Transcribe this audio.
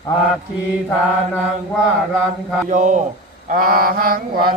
Aggidānaṃ varaṃ yo ahaṃ